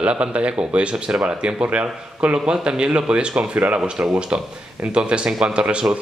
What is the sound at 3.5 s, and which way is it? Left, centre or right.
Speech, right.